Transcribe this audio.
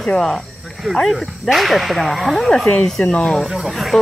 は、あれ、誰だったかな、花田選手の。